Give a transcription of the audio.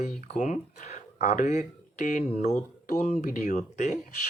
আলাইকুম। আরও একটি নতুন ভিডিওতে।